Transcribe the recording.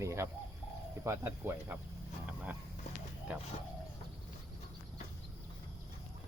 นี่ครับ สิพาตัดกล้วยครับ มาครับ